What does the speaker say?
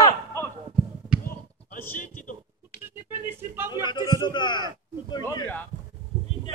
Ale szybciej to. Nie będę się bawił jak ty. Dobra, dobra. Dobra.